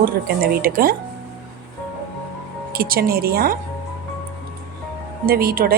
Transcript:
இருக்குது இந்த வீட்டுக்கு. Kitchen area. இந்த வீட்டோட